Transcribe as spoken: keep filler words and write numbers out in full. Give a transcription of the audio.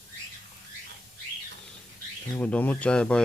그리고 너무 짧아요.